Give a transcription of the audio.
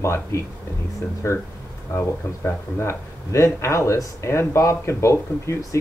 Mod P, and he sends her what comes back from that. Then Alice and Bob can both compute